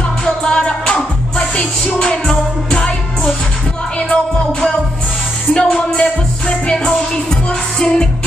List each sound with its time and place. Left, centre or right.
0.2 s music: centre
5.5 s music: centre